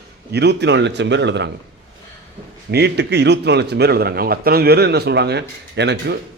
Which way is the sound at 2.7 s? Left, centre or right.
Right.